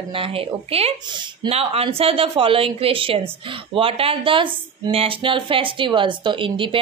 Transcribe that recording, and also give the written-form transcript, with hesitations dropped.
करना है। Okay, now answer the following questions. What are the national festivals? तो